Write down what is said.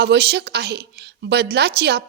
आवश्यक आहे. बदलाची.